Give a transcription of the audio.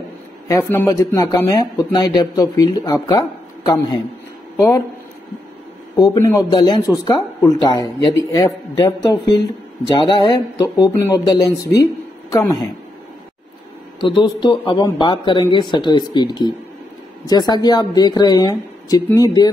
F number जितना कम है उतना ही depth of field आपका कम है और opening of the lens उसका उल्टा है। यदि F depth of field ज्यादा है तो opening of the lens भी कम है। तो दोस्तों अब हम बात करेंगे शटर स्पीड की। जैसा कि आप देख रहे हैं, जितनी देर